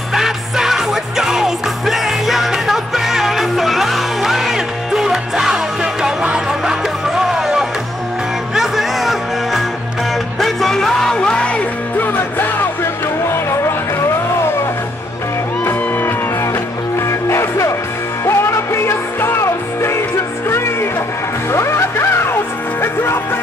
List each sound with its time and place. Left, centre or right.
0.1 s music: centre
12.0 s music: left
13.3 s music: left
17.3 s music: left